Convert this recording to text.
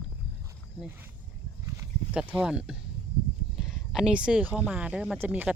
นี่ กระท้อน อันนี้ซื้อเข้ามาเด้อมันจะมีกระ